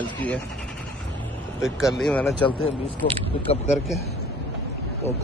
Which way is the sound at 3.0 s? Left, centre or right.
Left.